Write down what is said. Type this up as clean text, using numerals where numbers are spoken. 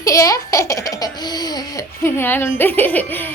ഞാനുണ്ട്.